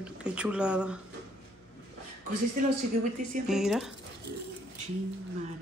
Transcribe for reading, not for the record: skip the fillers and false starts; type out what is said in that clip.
Qué chulada. ¿Cociste los chiquihuites siempre? Mira.